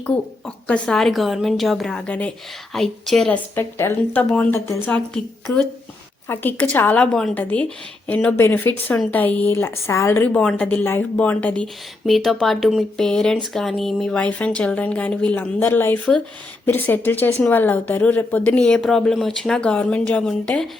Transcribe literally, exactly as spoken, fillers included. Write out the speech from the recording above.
మీకు ఒక్కసారి government job రాగానే ఆ ఇచ్చే రెస్పెక్ట్ ఎంత బాగుంటుంది తెలుసా? ఆ కిక్ ఆ కిక్ చాలా బాగుంటుంది. ఎన్నో బెనిఫిట్స్ ఉంటాయి, శాలరీ బాగుంటుంది, లైఫ్ బాగుంటుంది. మీతో పాటు మీ పేరెంట్స్ కానీ, మీ wife and children కానీ, వీళ్ళందరి లైఫ్ మీరు సెటిల్ చేసిన వాళ్ళు అవుతారు. రేపు పొద్దున్న ఏ ప్రాబ్లం వచ్చినా గవర్నమెంట్ జాబ్ ఉంటే.